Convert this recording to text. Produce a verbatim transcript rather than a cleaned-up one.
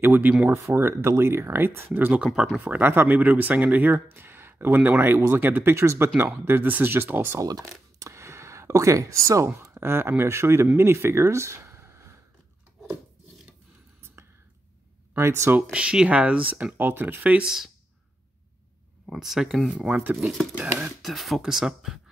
It would be more for the lady, right? There's no compartment for it. I thought maybe there would be something under here when, when I was looking at the pictures, but no, there, this is just all solid. Okay, so uh, I'm gonna show you the minifigures. Right, so she has an alternate face. One second, I want to be uh, to focus up.